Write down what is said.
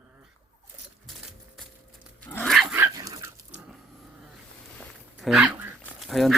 과연.